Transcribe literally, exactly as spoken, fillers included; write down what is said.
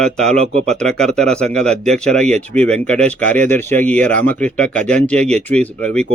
ತಾಲೂಕು ಪತ್ರಕರ್ತರ ಸಂಘದ ಅಧ್ಯಕ್ಷರಾಗಿ ಎಚ್ ಬಿ ವೆಂಕಟೇಶ್, ಕಾರ್ಯದರ್ಶಿಯಾಗಿ A Ramakrishna, ಖಜಾಂಚಿಯಾಗಿ H V Ravikumar.